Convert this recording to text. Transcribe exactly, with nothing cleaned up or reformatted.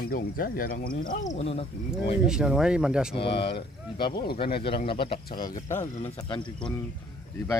Ongja yarangoni au ono na Isina nongai mande asong. Ibabo organizer-rang naba dakchaka gita gimin sakantikon iba.